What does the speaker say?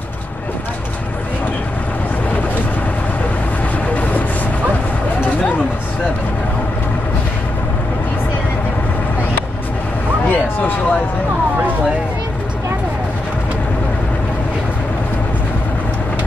A minimum of 7 now. Did you say that they were playing? Yeah, socializing, free playing. Three of them together.